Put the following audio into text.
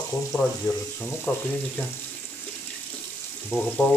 Он продержится. Ну, как видите, благополучно.